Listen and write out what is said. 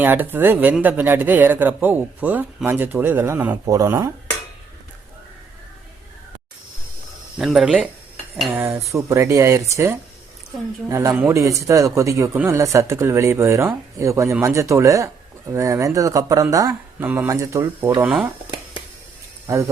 அடுத்தது வெந்த பின்னாடி தான் இறக்குறப்போ உப்பு, மஞ்சத்தூள் இதெல்லாம் நம்ம போடணும். நண்பர்களே, சூப் ரெடி ஆயிடுச்சு. நல்லா மூடி வச்சு தான் அதை கொதிக்க வைக்கணும். நல்லா சத்துக்கள் வெளியே போயிடும். இது கொஞ்சம் மஞ்சத்தூள் வெந்ததுக்கப்புறம் தான் நம்ம மஞ்சத்தூள் போடணும். அதுக்கு.